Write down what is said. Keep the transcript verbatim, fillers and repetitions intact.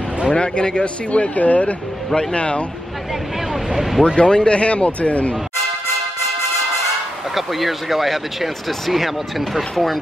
We're not gonna go see Wicked right now. We're going to Hamilton. A couple years ago, I had the chance to see Hamilton performed.